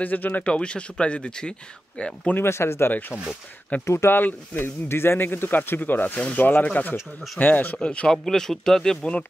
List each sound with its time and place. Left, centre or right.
0.0 s speech: left
2.3 s speech: left
2.9 s speech: left
3.8 s speech: left
4.1 s speech: left; by 8.2 s centre
8.3 s speech: centre